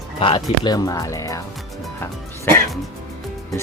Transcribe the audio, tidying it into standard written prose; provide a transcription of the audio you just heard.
พระอาทิตย์เริ่มมาแล้วนะครับ แสง